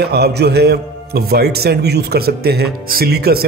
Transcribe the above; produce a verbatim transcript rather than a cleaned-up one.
आप जो है वाइट सैंड भी यूज़ कर सकते हैं, सिलिका।